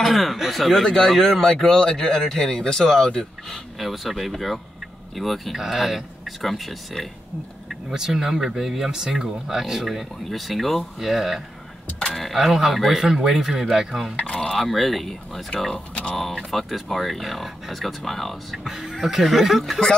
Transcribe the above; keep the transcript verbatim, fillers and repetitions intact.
What's up, You're the guy, girl? You're my girl, and you're entertaining. This is what I would do. Hey, what's up, baby girl? You looking kind of scrumptious, eh? What's your number, baby? I'm single, actually. Oh, you're single? Yeah. Right, I don't have a boyfriend ready. Waiting for me back home. Oh, I'm ready. Let's go. Um, fuck this party, you know. Let's go to my house. Okay, baby.